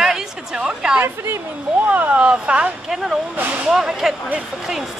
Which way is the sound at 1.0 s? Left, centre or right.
Right.